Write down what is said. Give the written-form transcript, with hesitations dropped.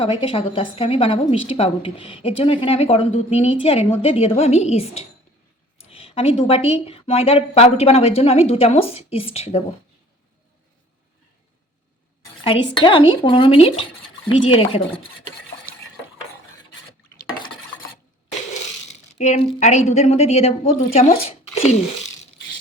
সবাইকে স্বাগত। আজকে আমি বানাবো মিষ্টি পাউরুটি। এর জন্য এখানে আমি গরম দুধ নিয়ে নিয়েছি আর এর মধ্যে দিয়ে দেবো আমি ইস্ট। আমি 2 বাটি ময়দার পাউরুটি বানাবো, এর জন্য আমি 2 চামচ ইস্ট দেবো। আর ইস্টটা আমি 15 মিনিট ভিজিয়ে রেখে দেবো। আর এই দুধের মধ্যে দিয়ে দেবো 2 চামচ চিনি।